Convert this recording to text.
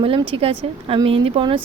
বললাম ঠিক আছে, আমি মেহেন্দি পরানো।